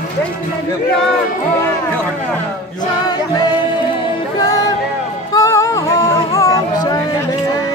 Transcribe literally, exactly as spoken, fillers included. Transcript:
Heel hard. Zijn leven, oh, oh, zijn leven.